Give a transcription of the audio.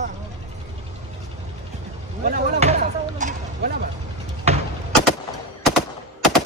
Wala, wala, wala. Wala ba?